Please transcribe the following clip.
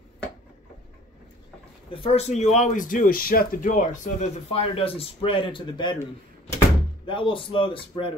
The first thing you always do is shut the door so that the fire doesn't spread into the bedroom. That will slow the spread.